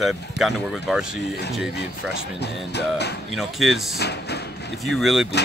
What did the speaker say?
I've gotten to work with varsity and JV and freshmen, and you know, kids, if you really believe.